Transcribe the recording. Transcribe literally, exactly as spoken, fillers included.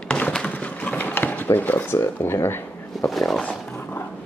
I think that's it in here. Nothing else.